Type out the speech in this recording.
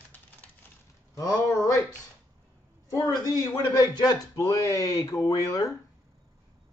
All right. For the Winnipeg Jets, Blake Wheeler.